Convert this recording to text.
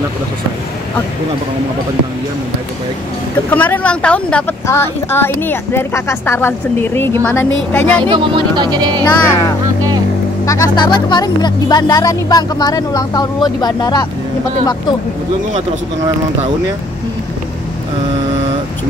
Udah selesai. Gue nggak bakal ngomong apa-apa tentang dia, mau baik baik. Kemarin ulang tahun dapat ini ya, dari kakak Starla sendiri, gimana nih? Kayaknya ini Nah, itu ngomongin itu aja deh. Nah, oke. Kakak Starla kemarin di bandara nih Bang, kemarin ulang tahun lo di bandara, nyempetin waktu. Kebetulan gue nggak terlalu suka ngerayain ulang tahun ya. Cuma